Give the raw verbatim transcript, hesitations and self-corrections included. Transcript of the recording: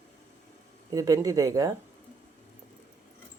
ಇದು ಬೆಂದಿದೆ ಈಗ.